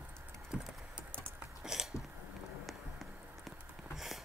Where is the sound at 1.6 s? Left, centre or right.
Centre.